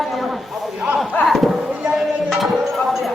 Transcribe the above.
அப்படியா? அப்படியா?